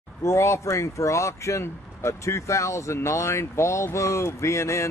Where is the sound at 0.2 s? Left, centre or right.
Left.